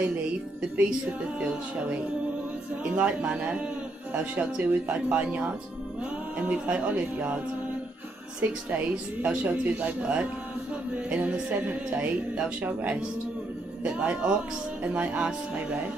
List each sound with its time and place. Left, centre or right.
1.4 s speech: right
8.4 s speech: right